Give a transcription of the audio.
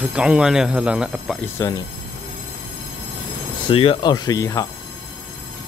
刚完了，他让他112年10月21号。